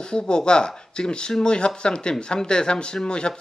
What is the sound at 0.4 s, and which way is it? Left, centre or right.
Speech, centre.